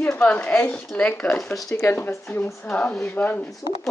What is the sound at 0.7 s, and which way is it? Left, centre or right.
Speech, centre.